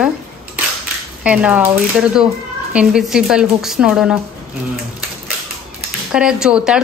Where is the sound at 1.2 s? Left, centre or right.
Centre.